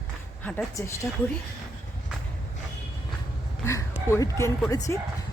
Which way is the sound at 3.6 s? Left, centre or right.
Centre.